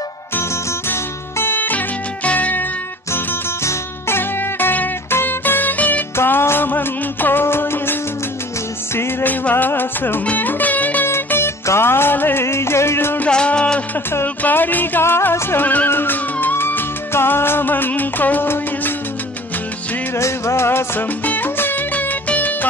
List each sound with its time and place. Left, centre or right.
1.4 s music: left
3.6 s music: left
6.1 s music: left
9.3 s music: left
11.1 s music: left
13.3 s music: centre
14.2 s music: left
20.2 s music: left
21.2 s music: left